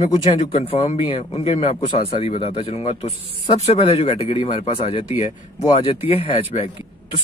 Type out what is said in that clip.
कुछ हैं जो कंफर्म भी हैं, उनके मैं आपको साथ साथ ही बताता चलूंगा। तो सबसे पहले जो कैटेगरी हमारे पास आ जाती है वो आ जाती है हैचबैक की। तो।